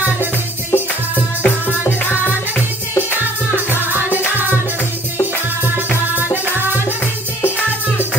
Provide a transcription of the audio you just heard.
लाल बिंदिया, लाल लाल बिंदिया, लाल लाल बिंदिया, लाल लाल बिंदिया।